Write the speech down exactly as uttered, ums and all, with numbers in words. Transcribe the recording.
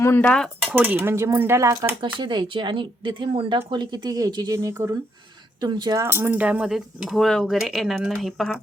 मुंडा खोली म्हणजे मुंड्याला आकार कसे द्यायचे आणि तिथे मुंडा खोली किती घ्यायची, जेणेकरून तुमच्या मुंड्यामध्ये घोळ वगैरे येणार नाही. पहा.